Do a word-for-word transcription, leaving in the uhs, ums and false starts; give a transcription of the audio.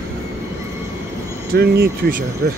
Train ni tu sha re.